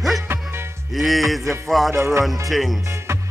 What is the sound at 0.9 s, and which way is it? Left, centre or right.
Music, centre.